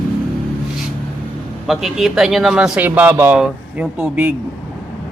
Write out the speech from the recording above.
Makikita nyo naman sa ibabaw yung tubig.